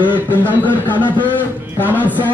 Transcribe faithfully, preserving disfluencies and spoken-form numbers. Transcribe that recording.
Pilgaonkar Kanape Kamat.